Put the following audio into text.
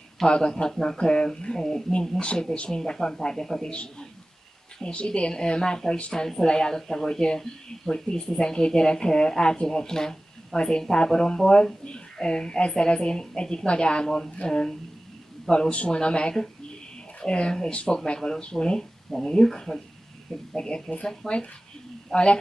Hallgathatnak mind misét és mind a tantárgyakat is. És idén Márta István felajánlotta, hogy 10-12 gyerek átjöhetne az én táboromból. Ezzel az én egyik nagy álmom valósulna meg, és fog megvalósulni, reméljük, hogy megérkeznek majd. A